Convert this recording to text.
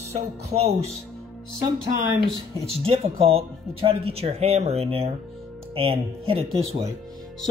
So close, sometimes it's difficult to try to get your hammer in there and hit it this way.